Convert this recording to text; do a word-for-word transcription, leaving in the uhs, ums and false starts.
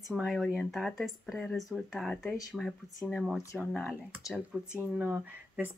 Mai orientate spre rezultate și mai puțin emoționale, cel puțin despre